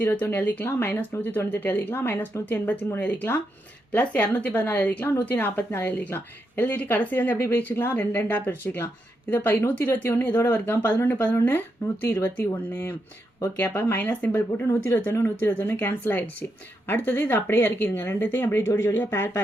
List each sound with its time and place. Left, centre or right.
0.0 s speech: left
14.0 s speech: left